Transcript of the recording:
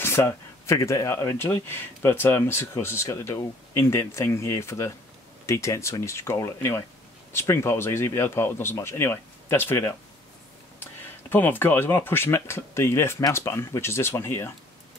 So figured that out eventually. But of course it's got the little indent thing here for the detents when you scroll it. Anyway, spring part was easy, but the other part was not so much. Anyway, that's figured out. The problem I've got is when I push the left mouse button, which is this one here,